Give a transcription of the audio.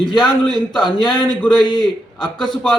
దివ్యాంగులు ఇంత అన్యాయానికి గురయ్యి అక్కసు.